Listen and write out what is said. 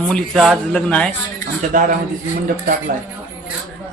मुलीचं आज लग्न आहे. आमच्या दारामध्ये मंडप टाकलाय.